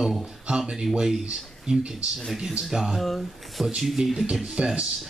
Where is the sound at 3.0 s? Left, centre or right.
Centre.